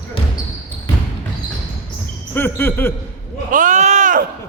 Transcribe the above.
아!